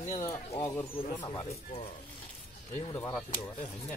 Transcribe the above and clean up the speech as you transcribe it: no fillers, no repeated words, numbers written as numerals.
অগর করলো না পারে, এই মোটা ভাড়া ছিল আরে।